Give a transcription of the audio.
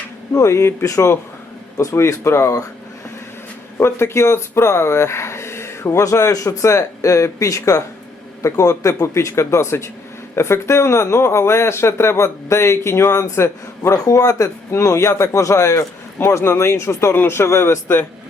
Ну і пішов по своїх справах. От такі от справи. Вважаю, що це пічка, такого типу пічка досить ефективна, ну, але ще треба деякі нюанси врахувати. Ну, я так вважаю, можна на іншу сторону ще вивести.